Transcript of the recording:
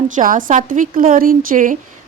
सात्विक लहरींचे.